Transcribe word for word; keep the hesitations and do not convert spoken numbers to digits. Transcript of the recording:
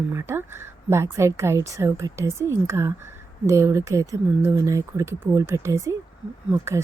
అనమాట. Back side kites అవి పెట్టేసి ఇంకా దేవుడికి అయితే ముందు వినాయకుడికి పువ్వులు పెట్టేసి మొక్కేస్తున్నాను.